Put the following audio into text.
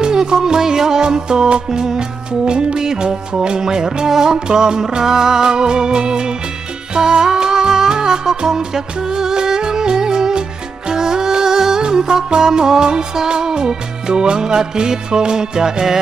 คงไม่ยอมตก ฝูงวิหกคงไม่ร้องกล่อมเรา ฟ้าก็คงจะครึ้ม ครึ้มเพราะความมองเศร้า ดวงอาทิตย์คงจะแอ